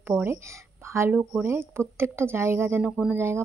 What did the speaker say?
পরে ভালো করে প্রত্যেকটা জায়গা যেন কোনো জায়গা।